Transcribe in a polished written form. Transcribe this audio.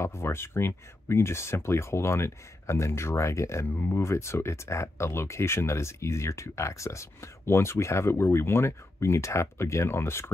Of our screen, we can just simply hold on it and then drag it and move it so it's at a location that is easier to access. Once we have it where we want it, we can tap again on the screen.